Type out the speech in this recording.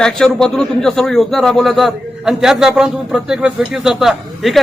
टॅक्सच्या रूपातून तुमच्या सर्व योजना राबवल्या जातात आणि त्याच व्यापाऱ्यांना तुम्ही प्रत्येक वेळेस वेठीस धरता. हे काय?